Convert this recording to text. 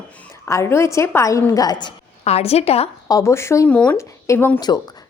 আর রয়েছে পাইন গাছ। আর যেটা অবশ্যই মন এবং চোখ।